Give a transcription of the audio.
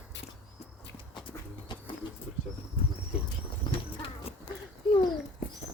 Буду сперечатися до того, що.